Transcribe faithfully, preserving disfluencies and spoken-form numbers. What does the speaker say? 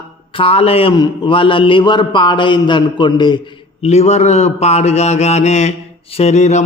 కాలేయం, వాళ్ళ లివర్ పాడైంది అనుకోండి, లివర్ పాడు కాగానే శరీరం.